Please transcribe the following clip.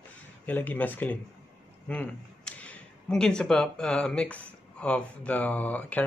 Dia lagi masculine. Mungkin sebab a mix of the